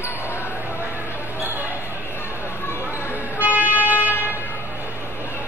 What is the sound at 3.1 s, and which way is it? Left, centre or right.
Music, right.